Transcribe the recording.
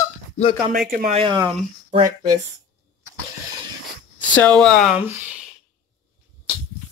Look, I'm making my breakfast. So,